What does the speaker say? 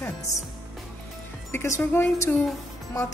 Because we're going to multiply.